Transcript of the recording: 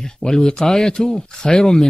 والوقاية خير من.